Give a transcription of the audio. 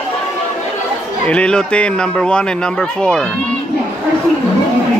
Iloilo team number 1 and number 4.